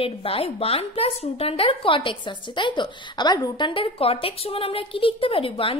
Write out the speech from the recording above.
By one plus root under cot x আসছে, তাই তো? আবার root under cot x সমান আমরা কি লিখতে পারি? ওয়ান।